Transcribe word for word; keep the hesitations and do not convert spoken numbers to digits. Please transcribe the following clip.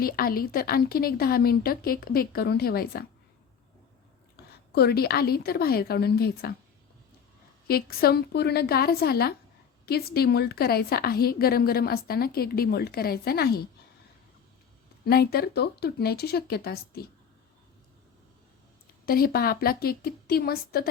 आली तर आणखीन एक दहा मिनटं केक बेक करून ठेवायचा. कोरडी आली तर बाहेर काढून घ्यायचा. केक संपूर्ण गार झाला कीच डिमोल्ड करायचा आहे. गरम गरम असताना केक डिमोल्ड करायचा नाही, नाहीतर तो तुटण्याची शक्यता असते. तर हे पहा, आपला केक किती मस्त.